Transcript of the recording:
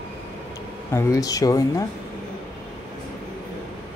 I will show in the.